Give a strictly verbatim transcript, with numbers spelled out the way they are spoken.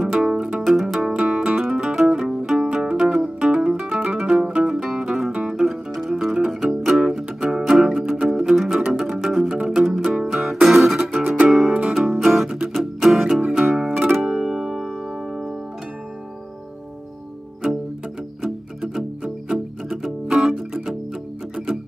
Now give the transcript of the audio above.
(no speech)